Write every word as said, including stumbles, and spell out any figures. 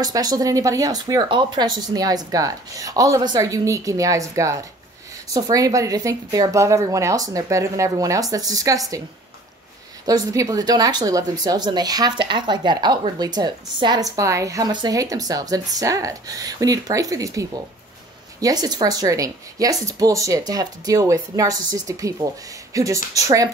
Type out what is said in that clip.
Special than anybody else. We are all precious in the eyes of God. All of us are unique in the eyes of God. So for anybody to think that they're above everyone else and they're better than everyone else, that's disgusting. Those are the people that don't actually love themselves, and they have to act like that outwardly to satisfy how much they hate themselves. And it's sad. We need to pray for these people. Yes, it's frustrating. Yes, it's bullshit to have to deal with narcissistic people who just trample